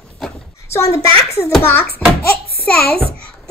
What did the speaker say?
So on the backs of the box, it says